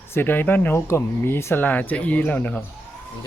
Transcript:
เสียดายบ้านเฮาก็มีศาลาจาอี้แล้วนะครับ